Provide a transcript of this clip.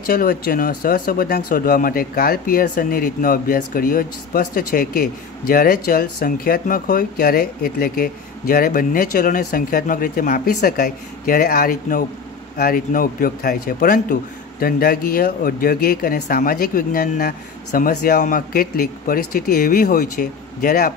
ચલ વચ્ચેનો સહસંબંધાંક શોધવા માટે કાર્લ પિયર્સનની રીતનો અભ્યાસ કર્યો. સ્પષ્ટ છે કે જ્યારે ચલ સંખ્યાત્મક હોય ત્યારે, એટલે કે જ્યારે બંને ચલોને સંખ્યાત્મક રીતે માપી શકાય ત્યારે આ રીતનો ઉપયોગ થાય છે. પરંતુ ધંધાકીય, ઔદ્યોગિક અને સામાજિક વિજ્ઞાનના સમસ્યાઓમાં કેટલીક પરિસ્થિતિ એવી હોય છે જ્યારે.